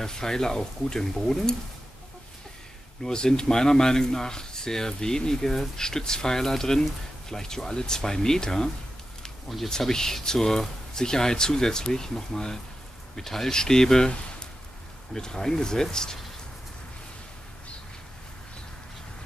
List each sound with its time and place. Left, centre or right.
0.0 s speech: centre
3.0 s speech: left
9.7 s speech: centre
15.1 s speech: centre